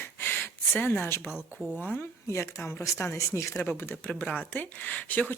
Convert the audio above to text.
Це наш балкон. Як там розтане сніг, треба буде прибрати. Що хочу.